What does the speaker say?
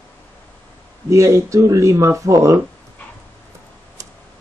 Dia itu 5 volt.